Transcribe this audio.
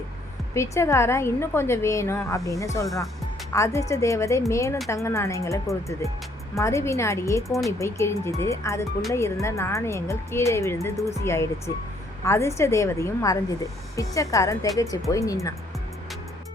பிச்சைக்காரன் இன்னும் கொஞ்சம் வேணும் அப்படின்னு சொல்கிறான். அதிர்ஷ்ட தேவதை மேலும் தங்க நாணயங்களை கொடுத்தது. மறு வினாடியே கோணிப்பை கிழிஞ்சுது. அதுக்குள்ளே இருந்த நாணயங்கள் கீழே விழுந்து தூசி ஆயிடுச்சு. அதிர்ஷ்ட தேவதையும் மறைஞ்சுது. பிச்சைக்காரன் திகைச்சு போய் நின்னான்.